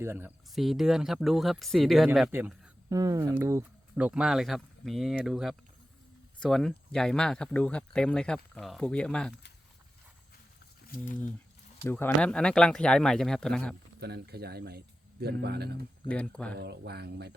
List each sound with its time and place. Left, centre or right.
0.0 s speech: centre
10.9 s speech: left
11.9 s speech: centre
14.0 s speech: right
16.0 s speech: centre
16.6 s speech: right